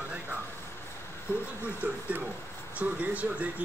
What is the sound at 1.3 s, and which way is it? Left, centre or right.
Speech, left.